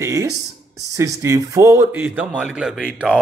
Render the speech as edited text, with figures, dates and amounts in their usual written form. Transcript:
Is 64 is the molecular weight.